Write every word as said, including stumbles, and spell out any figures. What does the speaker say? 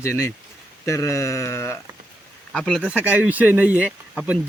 नाही तर अं, आपला तसा काही विषय नाही आहे आपण.